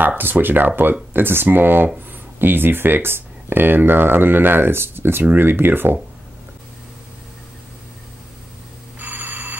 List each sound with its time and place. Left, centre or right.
0.2 s speech: right
9.0 s telephone: right